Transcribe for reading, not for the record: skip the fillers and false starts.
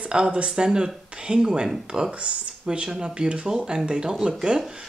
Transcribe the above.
Are the standard Penguin books, which are not beautiful and they don't look good.